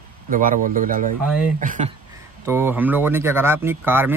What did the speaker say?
दोबारा बोल दो बिलाल भाई। हाय। तो हम लोगों ने क्या करा, अपनी कार में।